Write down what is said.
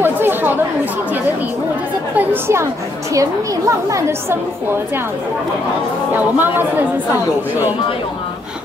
我最好的母亲节的礼物就是奔向甜蜜浪漫的生活，这样子。呀，我妈妈真的是少女。有吗？有吗？